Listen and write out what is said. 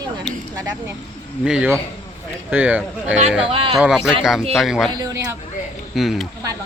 ระดับเนี่ย มีอยู่ ที่ เขารับรายการต่างจังหวัด เร็วๆนี้ครับ อืม บ้านบอก